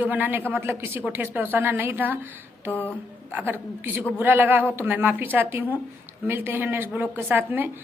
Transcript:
बनाने का मतलब किसी को ठेस पहुंचाना नहीं था, तो अगर किसी को बुरा लगा हो तो मैं माफ़ी चाहती हूँ। मिलते हैं नेक्स्ट ब्लॉग के साथ में।